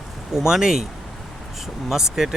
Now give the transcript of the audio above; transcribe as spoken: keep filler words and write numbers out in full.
ওমানেই মাস্কেটে।